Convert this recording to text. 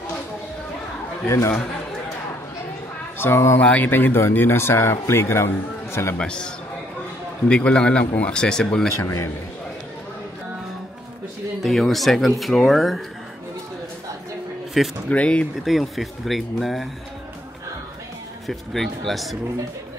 Yun o. So makikita nyo doon, yun ang sa playground sa labas. Hindi ko lang alam kung accessible na siya ngayon eh. Ito yung second floor. Fifth grade. Ito yung fifth grade na. Fifth grade classroom.